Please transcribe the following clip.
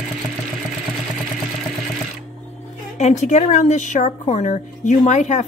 And to get around this sharp corner, you might have